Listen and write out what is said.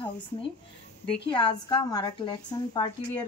House में। देखिए आज का हमारा collection party wear.